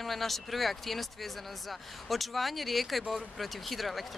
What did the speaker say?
Naše prve aktivnosti vezano za očuvanje rijeka i borbu protiv hidroelektrana.